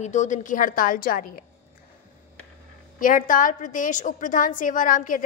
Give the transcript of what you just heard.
2 दिन की हड़ताल जारी है। यह हड़ताल प्रदेश उप प्रधान सेवाराम की